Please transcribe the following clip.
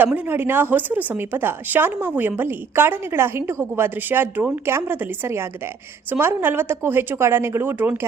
ತಮಿಳುನಾಡಿನ ಹೊಸೂರು ಸಮೀಪದ ಶಾನಮಾವು ಎಂಬಲ್ಲಿ ಕಾಡಾನೆಗಳ ಹಿಂಡು ಹೋಗುವ ದೃಶ್ಯ ಡ್ರೋನ್ ಕ್ಯಾಮೆರಾದಲ್ಲಿ ಸೆರೆಯಾಗಿದೆ. ಸುಮಾರು 40ಕ್ಕೂ ಹೆಚ್ಚು ಕಾಡಾನೆಗಳು ಡ್ರೋನ್.